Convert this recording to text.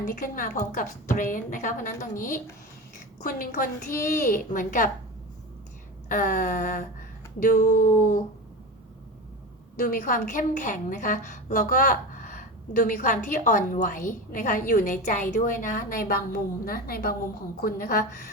ที่ขึ้นมาพร้อมกับ Strength นะคะ เพราะนั้นตรงนี้ คุณเป็นคนที่เหมือนกับดูมีความเข้มแข็งนะคะแล้วก็ดูมีความที่อ่อนไหวนะคะอยู่ในใจด้วยนะ ในบางมุมนะ ในบางมุมของคุณนะคะ